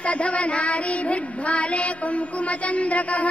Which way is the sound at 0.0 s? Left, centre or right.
Left.